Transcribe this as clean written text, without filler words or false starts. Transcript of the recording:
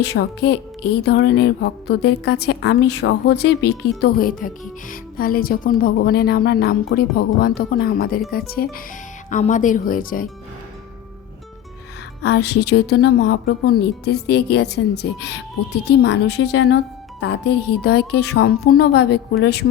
সখে, এই ধরনের ভক্তদের কাছে আমি সহজে বিকৃত হয়ে থাকি। তাহলে যখন ভগবানের আমরা নাম করি, ভগবান তখন আমাদের কাছে আমাদের হয়ে যায়। আর শ্রীচৈতন্য মহাপ্রভু নির্দেশ দিয়ে গিয়েছেন যে প্রতিটি মানুষই যেন তাদের হৃদয়কে সম্পূর্ণভাবে কুলস।